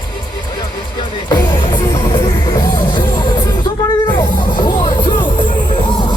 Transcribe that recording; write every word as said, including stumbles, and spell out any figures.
손머리 위로! One, two.